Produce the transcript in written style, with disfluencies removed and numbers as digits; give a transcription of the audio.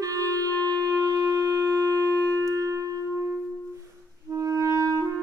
(no speech)